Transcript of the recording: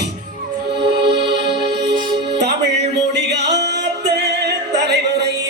தமிழ் மொழி காத்த தலைவரை.